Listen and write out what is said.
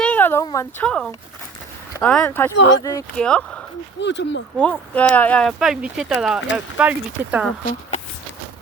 쓰레기가 너무 많죠? 아, 다시 보여드릴게요. 오, 잠만. 어? 야야야, 빨리 밑에 따 나. 야, 빨리 밑에 따.